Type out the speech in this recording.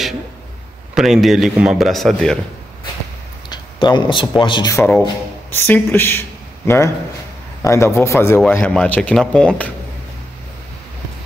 Prender ali com uma braçadeira. Então, um suporte de farol simples, né? Ainda vou fazer o arremate aqui na ponta.